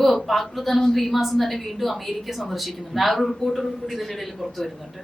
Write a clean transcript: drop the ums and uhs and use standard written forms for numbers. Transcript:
പാക് പ്രധാനമന്ത്രി ഈ മാസം തന്നെ വീണ്ടും അമേരിക്ക സന്ദർശിക്കുന്നുണ്ട്. ആ ഒരു റിപ്പോർട്ടുകൾ കൂടി ഇതിന്റെ ഇടയിൽ പുറത്തു വരുന്നുണ്ട്.